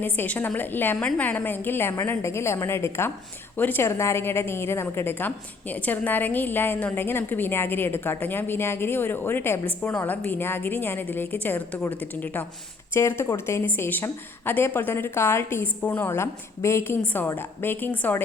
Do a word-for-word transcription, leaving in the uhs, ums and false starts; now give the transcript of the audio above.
ശേഷം നമ്മൾ ലെമൺ വേണമെങ്കിൽ ലെമൺ ഉണ്ടെങ്കിൽ ലെമൺ എടുക്കാം. ഒരു ചെറുനാരങ്ങയുടെ നീര് നമുക്ക് എടുക്കാം. ചെറുനാരങ്ങ ഇല്ല എന്നുണ്ടെങ്കിൽ നമുക്ക് വിനാഗിരി എടുക്കാം കേട്ടോ. ഞാൻ വിനാഗിരി ഒരു ഒരു ടേബിൾ സ്പൂണോളം വിനാഗിരി ഞാൻ ഇതിലേക്ക് ചേർത്ത് കൊടുത്തിട്ടുണ്ട് കേട്ടോ. ചേർത്ത് കൊടുത്തതിന് ശേഷം അതേപോലെ തന്നെ ഒരു കാൽ ടീസ്പൂണോളം baking soda baking soda.